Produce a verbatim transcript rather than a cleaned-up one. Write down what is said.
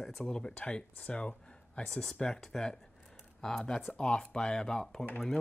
It's a little bit tight, so I suspect that uh, that's off by about zero point one.